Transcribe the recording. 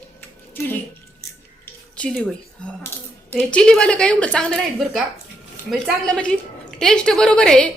Chilli. Chilli होय. हे चिलीवालं काय एवढं चांगलं नाही बरं का, म्हणजे चांगलं म्हणजे टेस्ट बरोबर आहे.